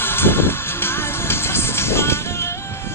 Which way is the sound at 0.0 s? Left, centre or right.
Left.